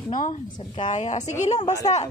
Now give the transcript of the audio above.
No? Sad kaya. Sige lang basta.